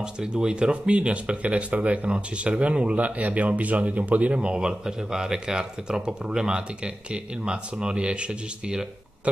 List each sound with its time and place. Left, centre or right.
0.0 s speech: centre